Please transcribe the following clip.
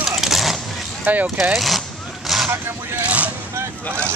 Hey, okay.